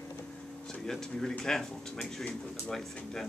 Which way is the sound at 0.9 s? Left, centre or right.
Centre.